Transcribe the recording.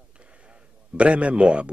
Breme Moabu.